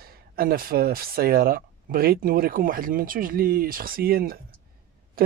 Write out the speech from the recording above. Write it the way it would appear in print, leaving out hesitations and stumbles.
أنا في السيارة بغيت نوريكم واحد المنتوج اللي شخصيا.